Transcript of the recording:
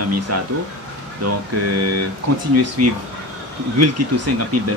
Zanmi sa tou. Donk, kontinye swiv Wilky Toussaint, gen anpil bèl.